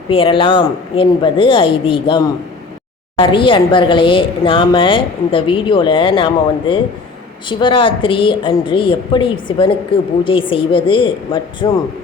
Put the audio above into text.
பெறலாம் என்பது ஐதீகம். சரி அன்பர்களே, நாம் இந்த வீடியோவில் நாம் சிவராத்திரி அன்று எப்படி சிவனுக்கு பூஜை செய்வது மற்றும்.